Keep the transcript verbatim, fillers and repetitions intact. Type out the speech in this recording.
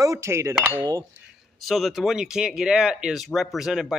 Rotated a hole so that the one you can't get at is represented by